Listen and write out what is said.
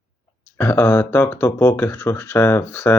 А так то поки що ще все.